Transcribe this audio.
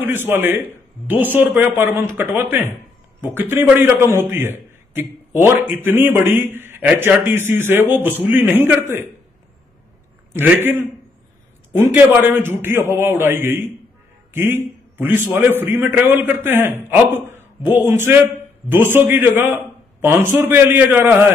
Police वाले 200 रुपया per month कटवाते हैं। वो कितनी बड़ी रकम होती है कि, और इतनी बड़ी HRTC से वो वसूली नहीं करते, लेकिन उनके बारे में झूठी अफवाह उड़ाई गई कि पुलिस वाले फ्री में ट्रेवल करते हैं। अब वो उनसे 200 की जगह 500 रुपया लिया जा रहा है।